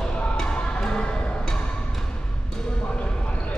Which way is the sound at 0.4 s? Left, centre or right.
Centre.